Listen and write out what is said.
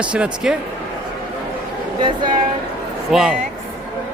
আসছেন আজকে? Dessert, Wow. Snacks.